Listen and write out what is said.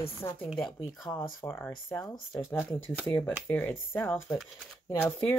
Is something that we cause for ourselves. There's nothing to fear but fear itself. But, you know, fear.